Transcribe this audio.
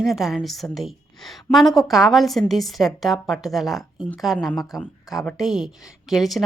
దానినిస్తుంది. మనకు కావాల్సింది శ్రద్ధ, పట్టుదల, ఇంకా నమ్మకం. కాబట్టి గెలిచిన.